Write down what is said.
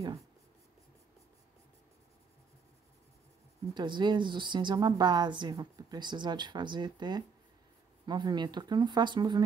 Ó. Muitas vezes o cinza é uma base, vou precisar de fazer até movimento. Aqui eu não faço movimento.